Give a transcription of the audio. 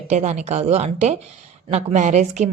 పెట్టేదాన్ని కాదు. అంటే నాకు మ్యారేజ్కి.